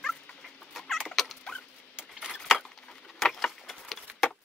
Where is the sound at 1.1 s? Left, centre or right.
Centre.